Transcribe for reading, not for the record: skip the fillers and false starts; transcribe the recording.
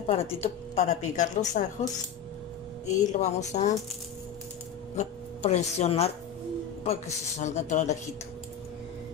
Aparatito para picar los ajos y lo vamos a presionar para que se salga todo el ajito.